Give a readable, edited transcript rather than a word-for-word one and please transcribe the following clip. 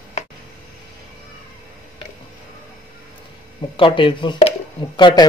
മുക്കാൽ.